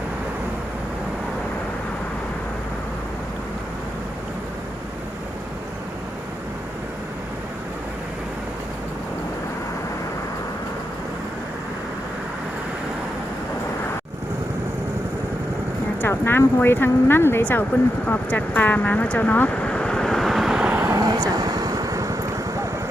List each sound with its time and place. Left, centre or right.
16.0 s speech: left
17.4 s speech: left; by 20.7 s centre
21.0 s vehicle: right